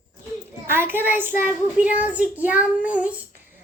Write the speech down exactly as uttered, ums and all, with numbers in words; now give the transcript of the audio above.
Arkadaşlar, bu birazcık yanmış.